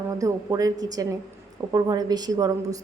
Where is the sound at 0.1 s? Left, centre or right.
Centre.